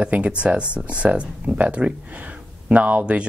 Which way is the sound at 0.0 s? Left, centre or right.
Right.